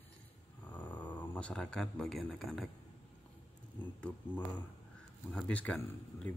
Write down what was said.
masyarakat, bagi anak-anak untuk menghabiskan.